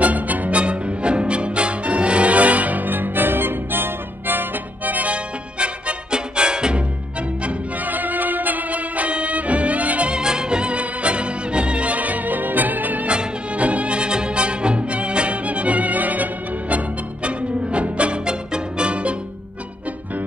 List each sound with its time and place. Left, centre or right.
0.0 s music: right
0.6 s music: right
5.1 s music: right
7.8 s music: right
10.1 s music: centre; by 13.0 s right
13.0 s music: right